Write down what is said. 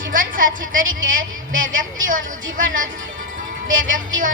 જીવનસાથી તરીકે બે વ્યક્તિઓનું જીવન જ બે વ્યક્તિઓ.